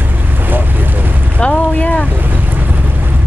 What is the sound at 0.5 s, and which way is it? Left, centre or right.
Boat, right.